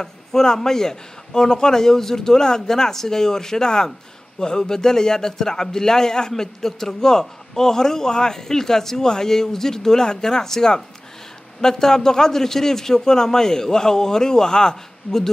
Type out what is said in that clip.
Sheekhuna Maye oo noqonaya wasiir dowlaha ganacsiga iyo warshadaha. Wuxuu bedelayaa Dr Cabdilaahi Axmed Dr Go oo horey u ahaa xilkaasi u hayay wasiir dowlaha ganacsiga. Dr Cabdiqaadir Shariif Sheekhuna Maye waxa uu horey u ahaa.